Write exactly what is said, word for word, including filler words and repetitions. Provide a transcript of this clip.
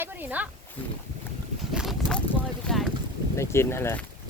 กว่านี้เนาะ อืม ได้กินชุบบ่เคยไปไกล ได้กินหั่นแหละ